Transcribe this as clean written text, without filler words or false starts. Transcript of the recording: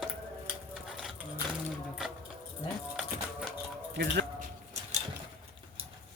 হ্যাঁ?